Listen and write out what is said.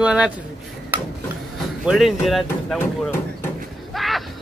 Ma na tafi. Bari in jira ta ɗan gurin.